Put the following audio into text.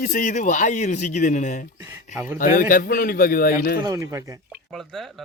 செய்து வாய் ருசிக்குது என்னன்னு. அப்படி அது கற்பனை பண்ணி பார்க்குது வாயின்னு. கற்பனை பண்ணி பார்க்க. பழத்தை.